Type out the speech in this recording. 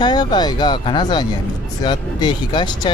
茶屋街が金沢には3つあって、東茶